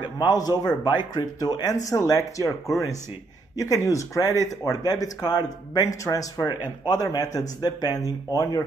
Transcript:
Mouse over Buy Crypto and select your currency. You can use credit or debit card, bank transfer, and other methods depending on your